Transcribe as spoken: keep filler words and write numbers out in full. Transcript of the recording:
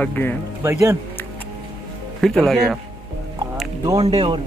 गए हैं। भाईजान। फिर चला गया। दो अंडे और।